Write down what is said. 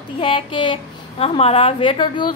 है कि हमारा वेट रिड्यूस।